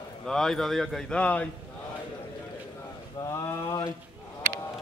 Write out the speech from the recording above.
Thai thathia Ngai thai. Thai.